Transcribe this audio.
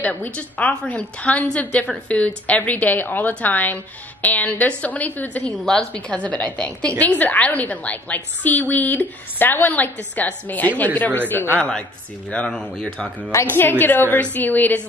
But we just offer him tons of different foods every day, all the time. And there's so many foods that he loves because of it, I think. Things that I don't even like, like seaweed. That one, like, disgusts me. I can't get over seaweed. I like the seaweed. I don't know what you're talking about. I can't get over seaweed. It's